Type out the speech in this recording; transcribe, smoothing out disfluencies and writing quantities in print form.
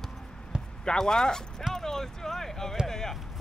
Cao quá. Hell no, it's too high. Oh, right there, yeah.